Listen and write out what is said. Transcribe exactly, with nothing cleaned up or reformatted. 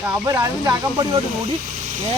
അവർ അതിന്റെ അകമ്പടിയോട് കൂടി.